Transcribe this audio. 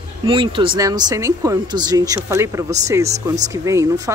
Muitos, né? Não sei nem quantos, gente. Eu falei pra vocês quantos que vem? Não falei.